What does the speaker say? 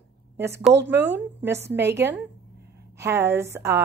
Miss Goldmoon, Miss Megan, has